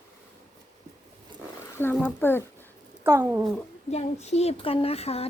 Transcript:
เรามาเปิด กล่องยังชีพกันนะคะ